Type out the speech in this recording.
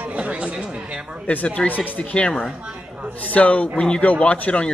It's a 360 camera. So when you go watch it on your